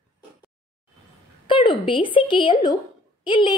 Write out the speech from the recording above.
ಕಡು ಬೇಸಿಗೆಯಲ್ಲೂ ಇಲ್ಲಿ.